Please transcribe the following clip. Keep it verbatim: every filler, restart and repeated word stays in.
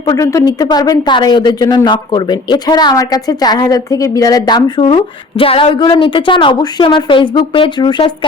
পর্যন্ত নিতে পারবেন, তারাই ওদের জন্য নক করবেন। এছাড়া আমার কাছে চার হাজার থেকে বিড়ালের দাম শুরু। যারা ওইগুলো নিতে চান, অবশ্যই আমার ফেসবুক পেজ রুশাস।